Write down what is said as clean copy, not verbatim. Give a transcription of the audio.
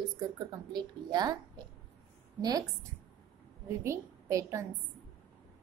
Use कर कर complete किया है। Next, weaving patterns.